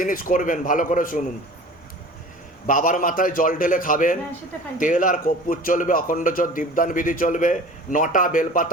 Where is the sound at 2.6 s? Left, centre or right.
Left.